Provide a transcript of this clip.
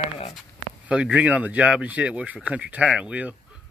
Fucking drinking on the job and shit. Works for Country Tire and Wheel.